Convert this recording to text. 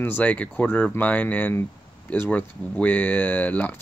Like a quarter of mine and is worth way a lot.